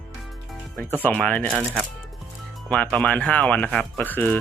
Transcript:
มันก็ส่งมาแล้วเนี่ยนะครับ ประมาณ 5 วันนะครับ ก็คือ